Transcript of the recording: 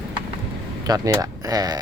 จอดนี่แหละ